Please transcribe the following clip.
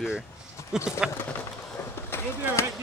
Here. You'll be alright.